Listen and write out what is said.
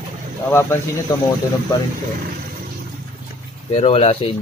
Mapapansin nyo, tumutunog pa rin ito. Pero wala siya.